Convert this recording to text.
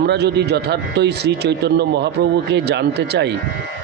আমরা যদি যথার্থই শ্রী চৈতন্য মহাপ্রভুকে জানতে চাই,